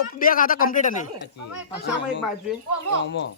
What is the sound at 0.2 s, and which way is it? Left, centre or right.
Speech, left.